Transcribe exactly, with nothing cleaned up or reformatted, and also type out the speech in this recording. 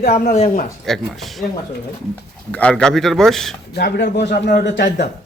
এটা আপনার এক মাস। এক মাস। এক মাস হবে ভাই। আর গাভীটার বয়স? গাভীটার বয়স আপনার ওটা চার দাঁত।